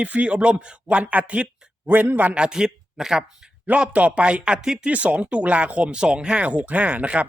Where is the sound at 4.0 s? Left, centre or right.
Right.